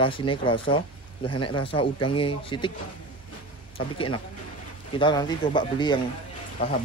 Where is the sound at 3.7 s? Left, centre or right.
Centre.